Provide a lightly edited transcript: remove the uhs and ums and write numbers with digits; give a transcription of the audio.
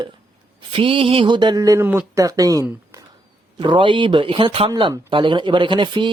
ফিহি হুদাল লিল মুত্তাকিন, রইব, এখানে থামলাম, তাহলে এবার এখানে ফি।